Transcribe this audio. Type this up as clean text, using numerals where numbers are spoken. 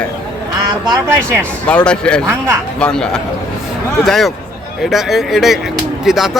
আর 12টায় শেষ। 12টা শেষ। ভাঙ্গা। ভাঙ্গা। তো যাই হোক, এটা এটা কি দাতা?